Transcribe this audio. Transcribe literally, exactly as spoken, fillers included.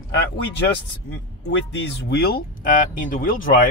Uh, we just, with this wheel, uh, in the wheel drive,